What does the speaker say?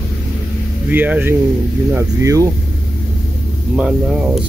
Viagem de navio Manaus.